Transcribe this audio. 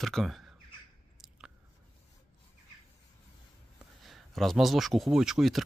Търкаме. Размазваш го хубавичко и търкаме.